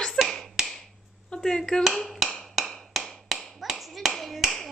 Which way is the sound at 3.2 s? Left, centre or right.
Centre.